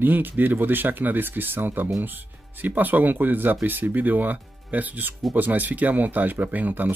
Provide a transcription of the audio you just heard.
Link dele eu vou deixar aqui na descrição, tá bom? Se passou alguma coisa desapercebida, eu peço desculpas, mas fiquem à vontade para perguntar nos